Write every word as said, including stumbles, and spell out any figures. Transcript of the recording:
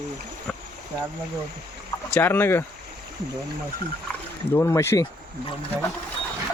चार नग होते. चार नग. दोन म्हशी. दोन म्हशी. दोन गाई.